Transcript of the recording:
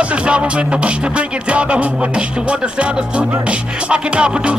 The hour in the week to bring it down to who we need to understand is too unique. I cannot produce.